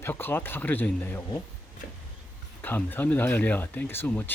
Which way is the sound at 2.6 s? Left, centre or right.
Left.